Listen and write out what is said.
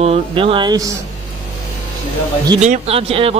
देखो गाइस, जी नहीं काम से।